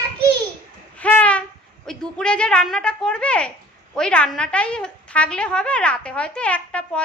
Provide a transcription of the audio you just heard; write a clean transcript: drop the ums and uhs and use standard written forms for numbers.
হ্যাঁ, ওই দুপুরে যে রান্নাটা করবে ওই রান্নাটাই থাকলে হবে, রাতে হয়তো একটা পদ।